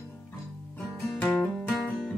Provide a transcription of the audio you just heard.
(no speech)